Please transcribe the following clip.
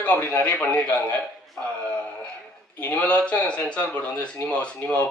அப்படி நிறைய பண்ணியிருக்காங்க. இனிமேலாச்சும் சென்சார் போர்டு வந்து சினிமாவை சினிமாவை.